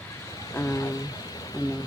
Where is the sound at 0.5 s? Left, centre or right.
Left.